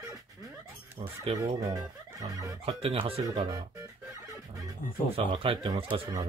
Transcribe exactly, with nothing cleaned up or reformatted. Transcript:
このスケボーも、あの、勝手に走るから、あの、操作がかえって難しくなる。